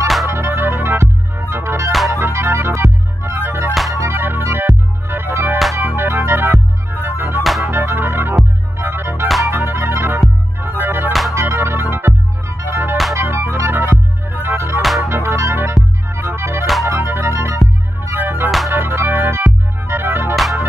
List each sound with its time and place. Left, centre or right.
0.3 s music: right
7.4 s music: centre
7.7 s music: right
14.8 s music: centre
15.0 s music: right
16.8 s music: right